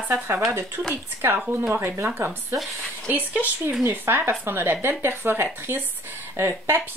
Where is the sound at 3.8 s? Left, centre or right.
Right.